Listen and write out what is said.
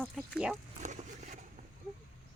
อกกระเจียว